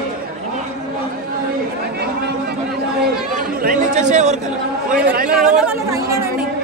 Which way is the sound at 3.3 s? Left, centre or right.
Right.